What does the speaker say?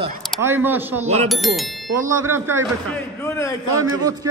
ئای ماشەڵڵا. وەرە بخۆ. والله برام تایبەتە. لۆ نایتان. مامێ بۆ.